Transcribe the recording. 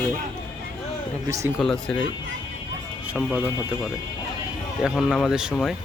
কোনো বিশৃঙ্খলা ছেড়েই সম্পাদন হতে পারে। এখন নামাজের সময়।